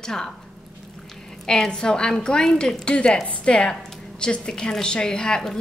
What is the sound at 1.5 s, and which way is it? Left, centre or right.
A woman's voice, centre.